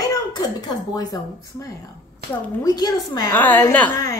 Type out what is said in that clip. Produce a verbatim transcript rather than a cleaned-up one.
They don't, cause, because boys don't smile. So when we get a smile, I know.